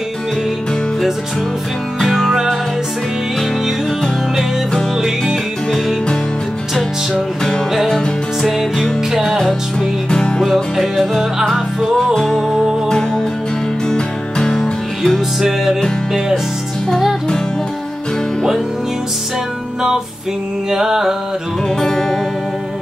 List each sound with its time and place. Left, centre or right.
2.0 s music: centre
5.2 s music: centre
8.4 s music: centre
9.4 s music: centre
10.4 s music: centre
15.1 s music: centre
20.7 s music: centre
21.7 s music: centre